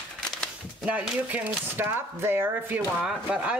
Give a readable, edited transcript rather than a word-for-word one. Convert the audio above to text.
Now you can stop there if you want, but I